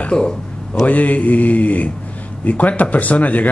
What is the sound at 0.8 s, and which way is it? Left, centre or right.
Speech, left.